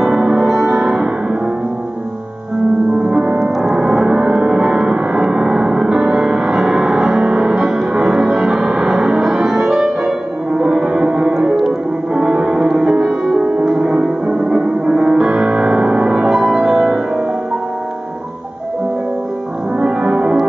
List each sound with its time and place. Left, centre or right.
0.0 s music: centre
3.0 s music: centre
3.6 s gong: centre
19.8 s music: centre